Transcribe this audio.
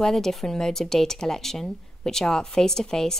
Where the different modes of data collection, which are face-to-face.